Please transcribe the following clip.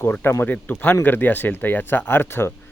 कोर्टामध्ये तुफान गर्दी असेल तर याचा अर्थ.